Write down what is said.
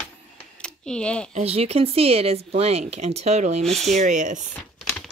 Yeah. As you can see, it is blank and totally mysterious.